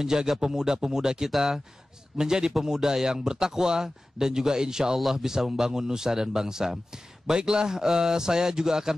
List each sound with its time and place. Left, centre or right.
0.0 s a man's voice: centre